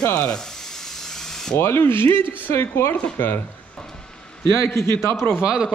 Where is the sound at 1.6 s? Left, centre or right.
Left.